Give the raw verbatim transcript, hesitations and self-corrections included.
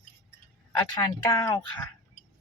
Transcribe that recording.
อาคารเก้าค่ะ